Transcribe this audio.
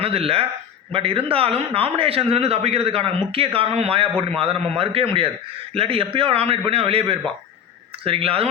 பண்ணதில்லை. பட் இருந்தாலும் நாமினேஷன்ஸ்லேருந்து தப்பிக்கிறதுக்கான முக்கிய காரணமும் மாயா பூர்ணிமா. அதை நம்ம மறுக்கவே முடியாது. இல்லாட்டி எப்பயோ நாமினேட் பண்ணி அவன் வெளியே போயிருப்பான், சரிங்களா? அது.